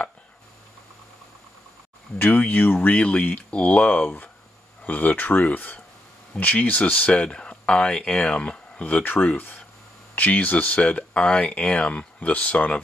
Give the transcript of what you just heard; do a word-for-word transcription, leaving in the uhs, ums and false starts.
Do you really love the truth? Jesus said, I am the truth. Jesus said, I am the Son of